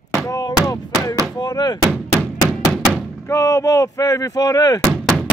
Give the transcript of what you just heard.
Kom op, VV Vorden. Kom op, VV Vorden.